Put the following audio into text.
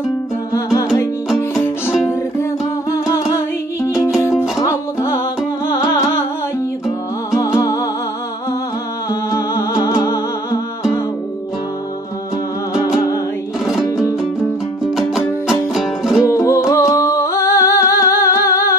Шіркін ай, талғамайды.